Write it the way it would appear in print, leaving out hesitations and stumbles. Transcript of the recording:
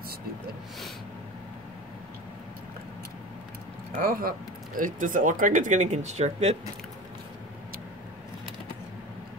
Stupid. Oh, does it look like it's getting constricted?